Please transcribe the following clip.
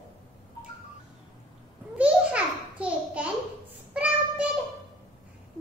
We have taken sprouted.